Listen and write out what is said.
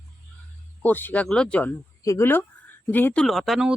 কোর্সিকাগুলোর জন্ম। এগুলো যেহেতু লতানো।